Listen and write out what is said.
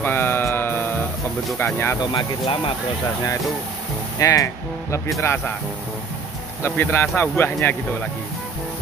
pembentukannya atau makin lama prosesnya itu lebih terasa buahnya gitu lagi.